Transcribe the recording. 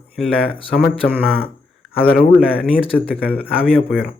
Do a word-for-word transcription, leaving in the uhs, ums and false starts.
இல்லை சமைச்சோம்னா அதில் உள்ள நீர்ச்சத்துக்கள் ஆவியாக போயிடும்.